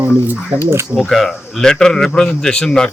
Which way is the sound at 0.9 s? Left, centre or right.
Centre.